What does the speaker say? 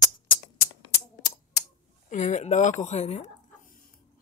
La va a coger, ¿eh?